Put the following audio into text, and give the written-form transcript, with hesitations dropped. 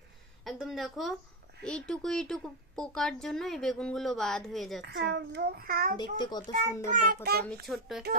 একদম দেখো এইটুকু এইটুকু পোকার জন্য এই বেগুনগুলো বাদ হয়ে যাচ্ছে। দেখতে কত সুন্দর দেখো তো। আমি ছোট্ট একটা।